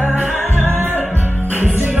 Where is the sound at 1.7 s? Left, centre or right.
Right.